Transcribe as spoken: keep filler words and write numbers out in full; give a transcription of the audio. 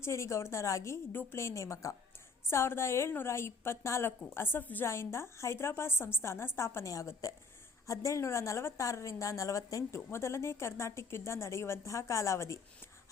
Pondicherry governor ಆಗಿ Dupleix ನೇಮಕ. ಸಾವಿರದ ಏಳ್ನೂರ ಇಪ್ಪತ್ನಾಲ್ಕು ಅಸಫ್ ಜಾಯಿಂದ ಹೈದರಾಬಾದ್ ಸಂಸ್ಥಾನ ಸ್ಥಾಪನೆಯಾಗುತ್ತೆ. ಹದಿನೇಳುನೂರ ನಲವತ್ತಾರರಿಂದ ನಲವತ್ತೆಂಟು ಮೊದಲನೇ ಕರ್ನಾಟಿಕ್ ಯುದ್ಧ ನಡೆಯುವಂತಹ ಕಾಲಾವಧಿ.